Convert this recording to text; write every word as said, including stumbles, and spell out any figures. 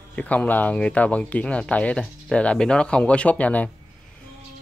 Chứ không là người ta vận chuyển là trầy hết rồi. Tại bên đó nó không có shop nha anh em.